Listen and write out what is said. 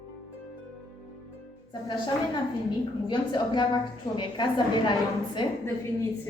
Zapraszamy na filmik mówiący o prawach człowieka, zawierający definicję.